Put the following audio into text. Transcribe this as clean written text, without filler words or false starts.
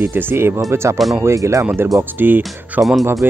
দিতেছি। এভাবে চাপানো হয়ে গেলে আমাদের বক্সটি সমানভাবে।